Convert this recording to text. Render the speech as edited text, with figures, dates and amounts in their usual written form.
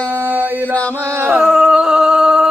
Rama.